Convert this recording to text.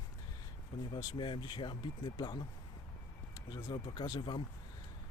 Ponieważ miałem dzisiaj ambitny plan, że pokażę Wam.